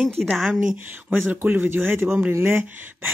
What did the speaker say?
انت دعمني ويصل كل فيديوهاتي بأمر الله.